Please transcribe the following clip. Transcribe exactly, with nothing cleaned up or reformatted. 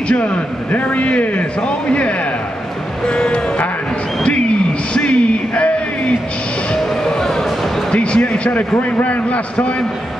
There he is. Oh yeah. And D C H. D C H had a great round last time.